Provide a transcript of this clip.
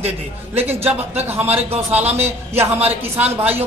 दे दे, लेकिन जब तक हमारे गौशाला में या हमारे किसान भाइयों।